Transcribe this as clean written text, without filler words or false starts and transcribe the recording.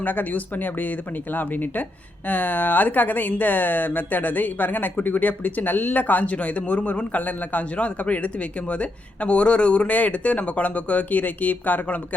அதை யூஸ் பண்ணி அப்படி இது பண்ணிக்கலாம் அப்படின்ட்டு. அதுக்காக தான் இந்த மெத்தட். அது பாருங்கள், நான் குட்டி குட்டியாக பிடிச்சி நல்லா காஞ்சிடும். இது முறுமுறுன்னு கல்லெண்ணெயில் காஞ்சிடும். அதுக்கப்புறம் எடுத்து வைக்கும்போது நம்ம ஒரு ஒரு உருண்டையாக எடுத்து நம்ம குழம்புக்கு, கீரைக்கு, காரக்குழம்புக்கு.